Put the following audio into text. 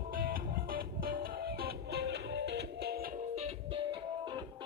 (no speech)